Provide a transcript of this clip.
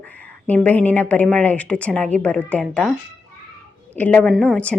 ನಿಂಬೆಹಣ್ಣಿನ ಪರಿಮಳ ಎಷ್ಟು ಚೆನ್ನಾಗಿ ಬರುತ್ತೆ ಅಂತ. ಎಲ್ಲವನ್ನು.